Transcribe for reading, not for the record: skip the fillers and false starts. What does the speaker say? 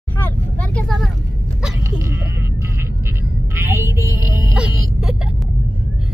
Her, ben kazanırım. Haydi.